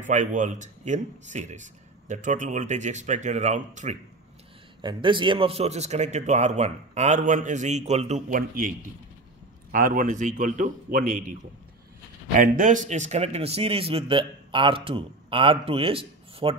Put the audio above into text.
5 volt in series. The total voltage expected around 3. And this EMF source is connected to R1. R1 is equal to 180. R1 is equal to 180 ohm. And this is connected in series with the R2. R2 is 40.